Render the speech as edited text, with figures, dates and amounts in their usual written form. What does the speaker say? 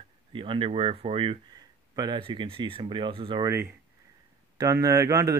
the underwear for you. But as you can see, somebody else has already gone to the